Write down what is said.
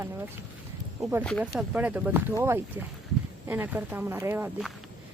અને પછી ઉપરથી વરસાદ પડે તો બધું ધોવાઈ જાય, એના કરતાં હમણાં રહેવા દે.